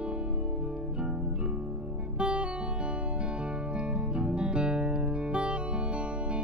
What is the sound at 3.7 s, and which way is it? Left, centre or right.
Music, right.